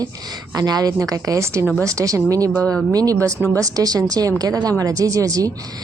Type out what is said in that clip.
અને આ રીતનું કંઈક એસટીનું bus station, mini બસનું બસ સ્ટેશન છે એમ કહેતા હતા મારા જીજુજી.